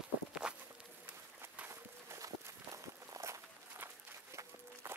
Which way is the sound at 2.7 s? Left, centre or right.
Right.